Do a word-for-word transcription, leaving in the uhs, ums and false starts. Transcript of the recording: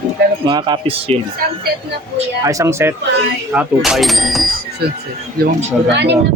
Mga kapis shield. Isang set na po yan. Ah, isang set. Ah, two five. Sunset. Limang Anim na.